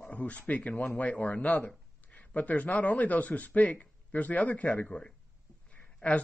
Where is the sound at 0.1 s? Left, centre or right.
Left.